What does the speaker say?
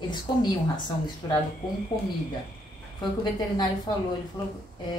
Eles comiam ração misturada com comida. Foi o que o veterinário falou. Ele falou,